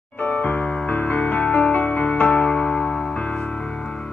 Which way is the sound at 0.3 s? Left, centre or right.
Left.